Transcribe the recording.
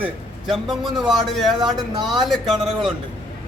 ചെമ്പൻകുന്ന് വാർഡിൽ ഏതാണ്ട് 4 കിണറുകളുണ്ട്.